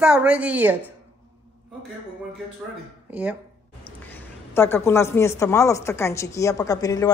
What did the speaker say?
Not ready yet. Okay, well, when it gets ready. Yep. Так как у нас места мало в стаканчике, я пока переливаю.